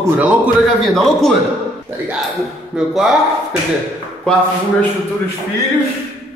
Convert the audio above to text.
Loucura, loucura já vindo, a loucura. Tá ligado? Meu quarto, quer dizer, quarto dos meus futuros filhos.